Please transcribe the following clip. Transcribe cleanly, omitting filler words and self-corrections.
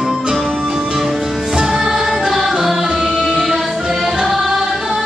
Santa Maria.